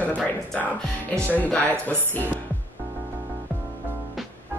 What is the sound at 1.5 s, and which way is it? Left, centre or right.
Speech, centre.